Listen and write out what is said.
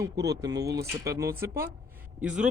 Укоротимо велосипедного цепа і зробимо.